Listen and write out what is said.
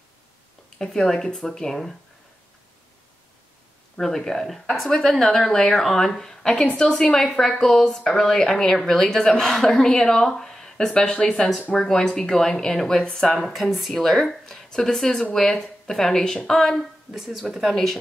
I feel like it's looking really good. That's with another layer on. I can still see my freckles, but really, I mean, it really doesn't bother me at all, especially since we're going to be going in with some concealer. So this is with the foundation on, this is with the foundation